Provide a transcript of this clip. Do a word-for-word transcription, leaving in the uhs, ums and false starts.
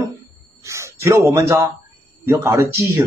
除了我们家，你要搞得自己。